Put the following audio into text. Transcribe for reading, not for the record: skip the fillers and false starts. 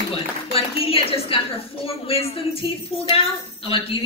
Walkiria just got her four wisdom teeth pulled out. A Valquiria.